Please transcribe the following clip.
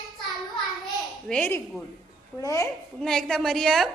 चालू आहे. Very good. पुढे पुन्हा एकदा मरियम.